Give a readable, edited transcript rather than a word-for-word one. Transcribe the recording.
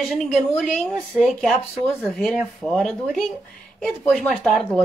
Ninguém no olhinho, sei que há pessoas a verem fora do olhinho. E depois, mais tarde,